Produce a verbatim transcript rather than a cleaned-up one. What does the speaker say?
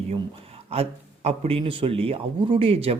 அது அப்படின்னு சொல்லி அவருடைய ஜெப.